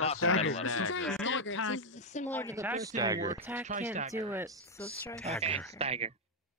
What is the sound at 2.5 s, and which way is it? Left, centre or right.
Speech, centre.